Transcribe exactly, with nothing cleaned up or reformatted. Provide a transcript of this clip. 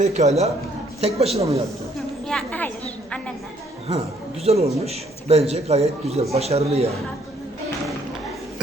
Pekala. Tek başına mı yaptın? Ya hayır, annemle. Ha, güzel olmuş. Bence gayet güzel, başarılı yani.